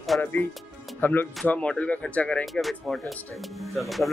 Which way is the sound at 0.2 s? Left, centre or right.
Left.